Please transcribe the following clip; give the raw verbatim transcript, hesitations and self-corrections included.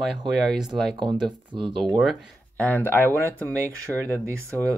My Hoya is like on the floor, and I wanted to make sure that this soil